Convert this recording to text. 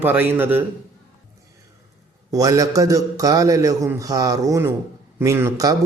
പറയുന്നത്, വലഖദ് ഖാല ലഹും ഹാറൂനു മിൻ.